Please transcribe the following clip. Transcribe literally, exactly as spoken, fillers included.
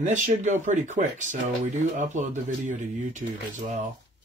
And this should go pretty quick, so we do upload the video to YouTube as well.